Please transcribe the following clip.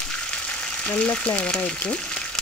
നല്ല ഫ്ലേവറായിരിക്കും.